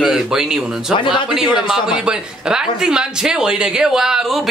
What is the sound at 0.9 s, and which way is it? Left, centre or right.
Speech, left.